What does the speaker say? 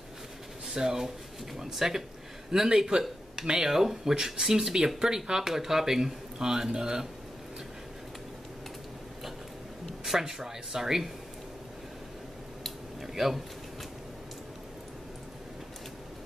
So, give me 1 second. And then they put mayo, which seems to be a pretty popular topping on French fries, sorry. There we go.